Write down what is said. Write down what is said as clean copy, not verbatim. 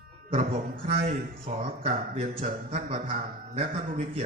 กระผมใคร่ขอกราบเรียนเชิญท่านประธานและท่านผู้มีเกียรติ